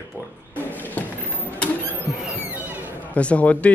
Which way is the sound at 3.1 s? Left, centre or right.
Centre.